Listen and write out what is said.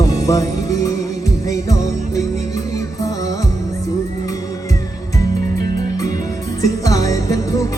บายดีให้น้องไปมีความสุข ถึงอายเป็นทุกข์